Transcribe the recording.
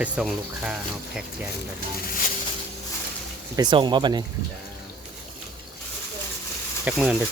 ไปส่งลูกค้าเนาะ แพ็คอย่างแบบนี้ สิไปส่งบ่บัดนี้ จ้า จักหมื่นไป